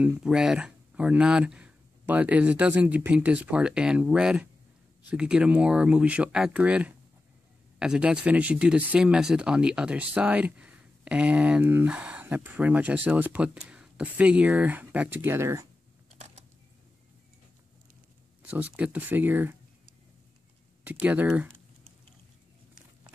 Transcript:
Red or not, but if it doesn't, you paint this part in red so you could get a more movie show accurate. After that's finished, you do the same method on the other side, and that pretty much that's it. Let's put the figure back together. So let's get the figure together.